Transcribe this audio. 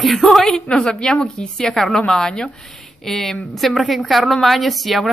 Che noi non sappiamo chi sia Carlo Magno. E sembra che Carlo Magno sia una